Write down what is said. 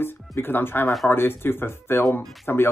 Because I'm trying my hardest to fulfill somebody